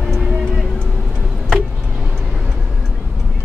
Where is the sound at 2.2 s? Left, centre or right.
Centre.